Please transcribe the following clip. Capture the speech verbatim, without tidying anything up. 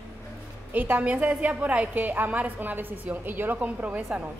Y también se decía por ahí que amar es una decisión, y yo lo comprobé esa noche.